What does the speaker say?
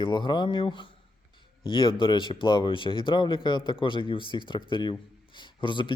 Кілограмів. Є, до речі, плаваюча гідравліка, також як і у всіх тракторів.